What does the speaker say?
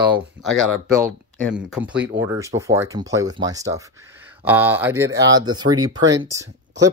So I got to build in complete orders before I can play with my stuff. I did add the 3D print clip.